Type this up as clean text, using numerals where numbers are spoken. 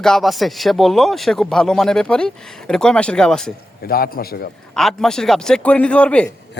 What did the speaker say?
গাব আছে, সে বললো সে খুব ভালো মানে ব্যাপারী। এটা কয় মাসের গাব আছে? এটা 8 মাসের গাব। 8 মাসের গাব, চেক করে নিতে পারবে?